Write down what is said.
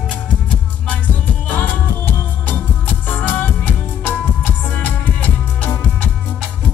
Mas o amor sabe um segredo.